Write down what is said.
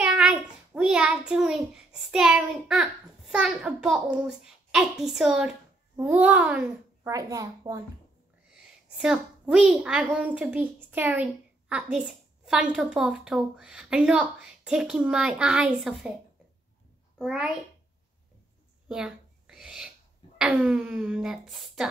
Guys, we are doing Staring at Fanta Bottles episode 1. Right there, 1. So we are going to be staring at this Fanta bottle and not taking my eyes off it. Right? Yeah. Let's start.